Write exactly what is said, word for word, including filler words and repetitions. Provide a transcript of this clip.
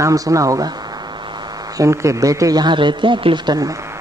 नाम सुना होगा, इनके बेटे यहाँ रहते हैं क्लिफ्टन में।